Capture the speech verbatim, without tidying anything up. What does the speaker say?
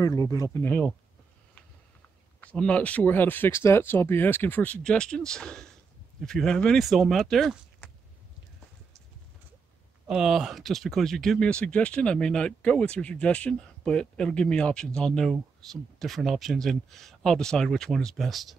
A little bit up in the hill. So I'm not sure how to fix that, so I'll be asking for suggestions. If you have any, throw them out there. Uh, just because you give me a suggestion, I may not go with your suggestion, but it'll give me options. I'll know some different options and I'll decide which one is best.